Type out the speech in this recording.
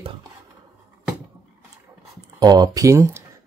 Or a pin.